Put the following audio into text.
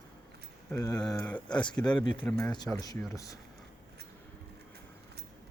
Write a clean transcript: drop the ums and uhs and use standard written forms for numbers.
Eskileri bitirmeye çalışıyoruz.